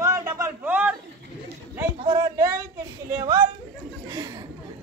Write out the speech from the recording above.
44, नहीं पोरो नहीं, खिड़की लेवल।